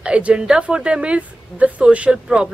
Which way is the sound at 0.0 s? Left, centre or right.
Right.